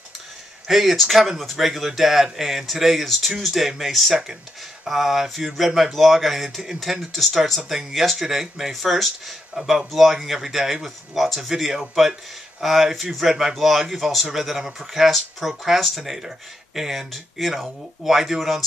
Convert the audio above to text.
Hey, it's Kevin with Regular Dad, and today is Tuesday, May 2nd. If you had read my blog, I had intended to start something yesterday, May 1st, about blogging every day with lots of video, but if you've read my blog, you've also read that I'm a procrastinator, and, you know, why do it on